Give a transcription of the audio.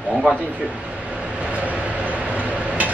黄瓜进去。